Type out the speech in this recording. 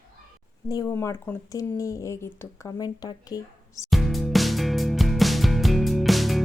ನೀವು ಮಾಡ್ಕೊಂಡು ತಿನ್ನಿ, ಹೇಗಿತ್ತು ಕಮೆಂಟ್ ಹಾಕಿ.